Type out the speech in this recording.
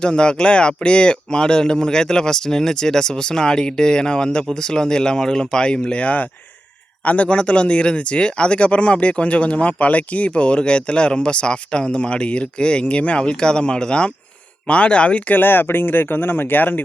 வந்தாக்கில் அப்படியே மாடு 2-3 கயத்தில் ஃபஸ்ட்டு நின்றுச்சு, டசு புசுன்னு ஆடிக்கிட்டு. ஏன்னா வந்த புதுசில் வந்து எல்லா மாடுகளும் பாயும் இல்லையா, அந்த குணத்தில் வந்து இருந்துச்சு. அதுக்கப்புறமா அப்படியே கொஞ்சம் கொஞ்சமாக பழக்கி இப்போ ஒரு கயத்தில் ரொம்ப சாஃப்டாக வந்து மாடு இருக்குது. எங்கேயுமே அவிழ்க்காத மாடு தான். மாடு அவிழ்க்கலை அப்படிங்கிறதுக்கு வந்து நம்ம கேரண்டி.